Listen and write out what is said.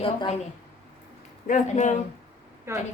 ของใครเนี่ย เด้อหนึ่ง อันนี้